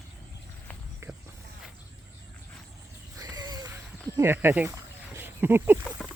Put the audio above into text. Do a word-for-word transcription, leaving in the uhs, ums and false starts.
ครับ ยัง